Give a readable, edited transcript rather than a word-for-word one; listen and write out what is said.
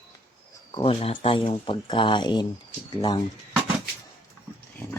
Wala tayong pagkain. Wait lang. Ayan.